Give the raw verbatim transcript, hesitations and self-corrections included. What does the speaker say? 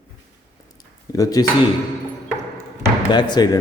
ఇది వచ్చేసి back side.